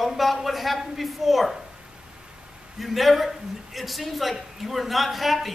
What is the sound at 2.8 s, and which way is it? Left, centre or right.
A woman's voice, centre.